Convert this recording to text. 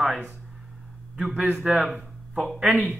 Do biz dev for any